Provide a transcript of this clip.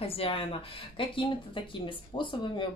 Хозяина какими-то такими способами.